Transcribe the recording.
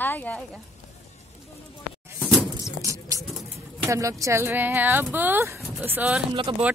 आ गया, आ गया। तो हम लोग चल रहे हैं अब उस और हम लोग का बोट।